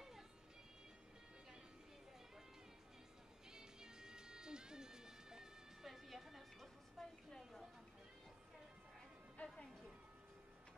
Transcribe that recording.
We're going to see the Spuit, so jy gaan nou ons wil spuit kry wel gaan. Oh, thank you.